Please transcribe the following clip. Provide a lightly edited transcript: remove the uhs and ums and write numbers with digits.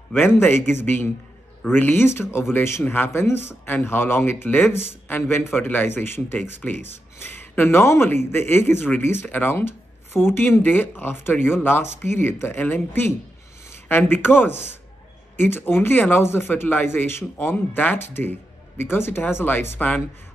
When the egg is being released, ovulation happens, and how long it lives, and when fertilization takes place. Now, normally the egg is released around 14 days after your last period, the LMP. And because it only allows the fertilization on that day, because it has a lifespan